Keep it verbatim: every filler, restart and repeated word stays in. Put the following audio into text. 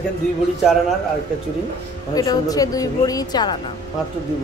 দুই ভরি চার আনার আরেকটা চুড়ি, এটা হচ্ছে দুই ভরি চার আনা, মাত্র দুই।